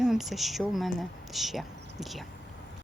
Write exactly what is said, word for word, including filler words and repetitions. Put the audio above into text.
Дивимося, що в мене ще є.